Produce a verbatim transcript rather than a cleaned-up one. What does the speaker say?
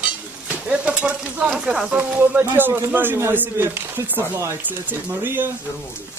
Это партизанка с самого начала с нами воюет. Представляет. Это Мария.